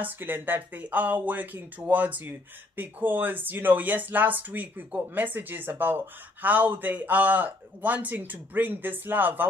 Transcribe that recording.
Masculine that they are working towards you, because, you know, yes, last week we got messages about how they are wanting to bring this love.